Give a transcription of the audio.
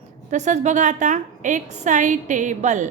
तसंच बघा आता, एक्साइटेबल.